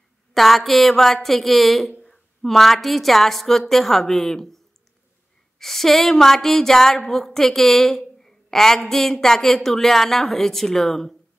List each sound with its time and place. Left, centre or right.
0.3 s a woman's voice: centre
5.6 s speech: centre